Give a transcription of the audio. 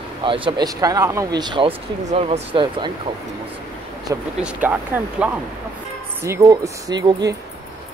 Aber ich habe echt keine Ahnung, wie ich rauskriegen soll, was ich da jetzt einkaufen muss. Ich habe wirklich gar keinen Plan. Sigogi.